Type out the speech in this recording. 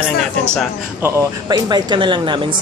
Lang natin siya. Oo, pa-invite ka na lang namin.